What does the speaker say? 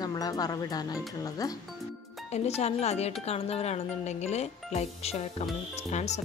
നമ്മൾ വറവിടാനായിട്ടുള്ളത്. എന്റെ ചാനൽ ആദ്യമായിട്ട് കാണുന്നവരാണെന്നുണ്ടെങ്കിൽ like, share, comment and